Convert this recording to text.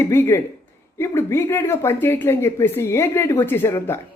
B grade. ఇప్పుడు B గ్రేడ్గా పనిచేయట్లే అని చెప్పేసి ఏ గ్రేడ్కి వచ్చేసారంతా.